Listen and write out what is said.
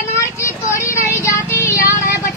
अनार की तोड़ी नहीं जाती यार है।